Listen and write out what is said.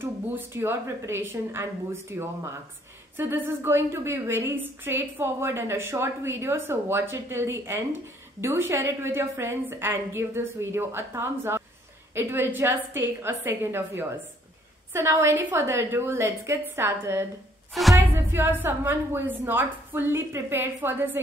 To boost your preparation and boost your marks. So this is going to be very straightforward and a short video, so watch it till the end. Do share it with your friends and give this video a thumbs up. It will just take a second of yours. So now any further ado, let's get started. So guys, if you are someone who is not fully prepared for this